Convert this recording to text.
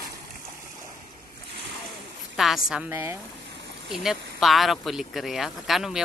Φτάσαμε. Είναι πάρα πολύ κρύα. Θα κάνω μια